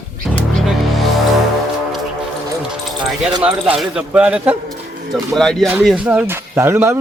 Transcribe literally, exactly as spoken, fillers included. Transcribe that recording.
Idea તો મારે દાવડે જબ્બર આવે છે. જબ્બર આઈડિયા આલી. દાવડે મારું.